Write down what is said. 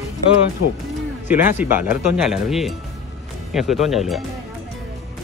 เออถูก450 บาทแล้วต้นใหญ่แล้วนะพี่ เนี่ยคือต้นใหญ่เลย